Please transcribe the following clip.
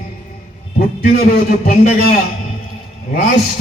పుట్టినరోజు పండగ రాష్ట్ర.